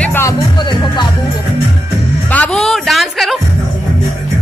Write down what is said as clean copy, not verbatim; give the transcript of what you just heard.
बाबू को देखो, बाबू को, बाबू डांस करो।